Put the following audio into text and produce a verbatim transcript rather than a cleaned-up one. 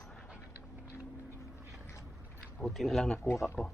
Buti na lang nakuha ko.